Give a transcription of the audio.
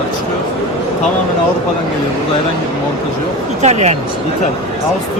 Çıkıyor. Tamamen Avrupa'dan geliyor. Burada herhangi bir montajı yok. İtalyan. İthal. Avusturya.